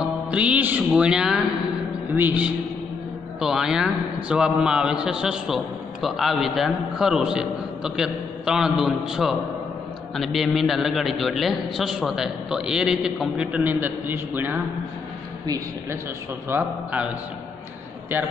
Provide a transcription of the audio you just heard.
30 ગુણ્યા 20, તો અહીંયા જવાબમાં આવે છે 600. તો આ વિધાન ખરું છે. તો કે 3 દૂન 6 અને 2 મીંડા લગાડી દો એટલે 600 થાય. તો એ રીતે કમ્પ્યુટરની અંદર 30 ગુણ્યા 20 એટલે 600 જવાબ આવે છે. ત્યાર.